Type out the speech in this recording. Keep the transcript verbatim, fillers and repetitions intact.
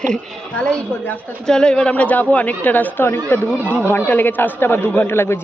চলো এবার আমরা যাবো, অনেকটা রাস্তা, অনেকটা দূর, দু ঘন্টা লেগেছে আসতে, আবার দু ঘন্টা লাগবে।